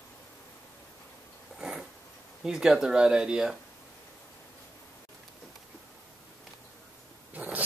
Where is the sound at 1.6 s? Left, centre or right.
Centre.